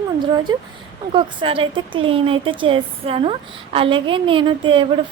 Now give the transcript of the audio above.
ముందు రోజు ఇంకొకసారి అయితే క్లీన్ అయితే చేస్తాను. అలాగే నేను దేవుడు.